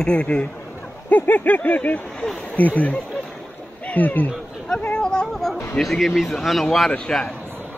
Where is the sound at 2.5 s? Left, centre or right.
Left.